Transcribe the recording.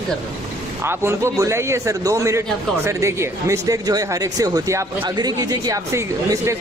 कर रहा हूँ। आप उनको बुलाइए sir, 2 minute. Sir देखिए, मिस्टेक जो है हर एक से होती है, आप अग्री कीजिए कि आपसे मिस्टेक।